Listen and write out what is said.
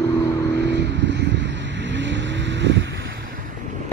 (no speech)